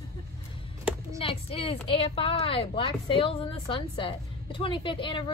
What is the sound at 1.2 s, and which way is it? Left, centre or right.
A woman's voice, left.